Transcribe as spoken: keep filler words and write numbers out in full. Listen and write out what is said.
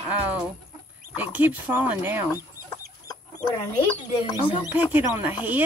Oh, it keeps falling down. What I need to do is... Oh, don't peck it on the head.